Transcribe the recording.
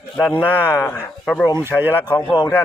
ด้านหน้าพระบรมฉายาลักษณ์ของพระองค์ท่าน